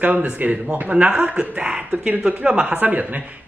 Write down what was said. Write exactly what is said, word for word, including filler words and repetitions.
うんですけれども、まあ、長くダーッと切るときは、まあ、ハサミだとね、